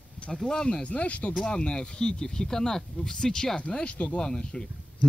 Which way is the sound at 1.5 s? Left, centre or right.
Left.